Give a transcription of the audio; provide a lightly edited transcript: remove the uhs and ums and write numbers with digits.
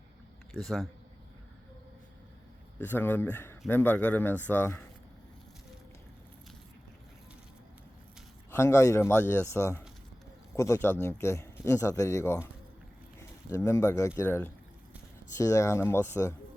이상을 맨발 걸으면서 한가위를 맞이해서 구독자님께 인사드리고 이제 맨발 걷기를 시작하는 모습.